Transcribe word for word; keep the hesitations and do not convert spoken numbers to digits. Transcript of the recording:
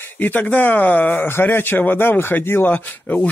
И тогда горячая вода выходила уже.